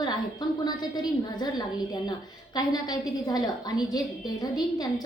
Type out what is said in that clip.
आहेत, पण कुणाच्या तरी नजर लागली त्यांना, काही ना काहीतरी झालं आणि जे दैनंदिन त्यांचं.